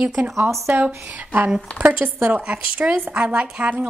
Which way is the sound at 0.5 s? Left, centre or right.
Right.